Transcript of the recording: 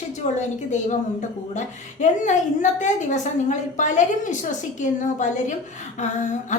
രക്ഷിച്ചുകൊള്ളും, എനിക്ക് ദൈവമുണ്ട് കൂടെ എന്ന് ഇന്നത്തെ ദിവസം നിങ്ങളിൽ പലരും വിശ്വസിക്കുന്നു. പലരും.